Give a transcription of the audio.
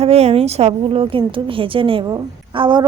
আমি সবগুলো কিন্তু ভেজে নেব। আবারও।